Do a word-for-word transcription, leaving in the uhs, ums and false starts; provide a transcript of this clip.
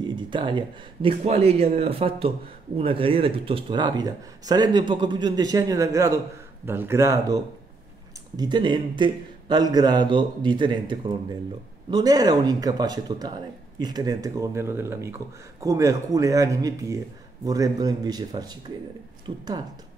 d'Italia, nel quale egli aveva fatto una carriera piuttosto rapida, salendo in poco più di un decennio dal grado, dal grado di tenente al grado di tenente colonnello. Non era un incapace totale il tenente colonnello Dell'Amico, come alcune anime pie vorrebbero invece farci credere. Tutt'altro.